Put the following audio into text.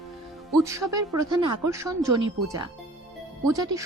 উৎসবের প্রধান আকর্ষণ যোনি পূজা। পূজাটি।